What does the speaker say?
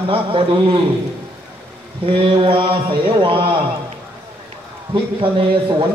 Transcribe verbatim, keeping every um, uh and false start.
นบดี เทวาเสวา พิคเนศวร